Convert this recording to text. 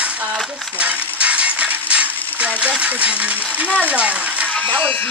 I guess not. Yeah, I guess there's no need. Mellow. That was.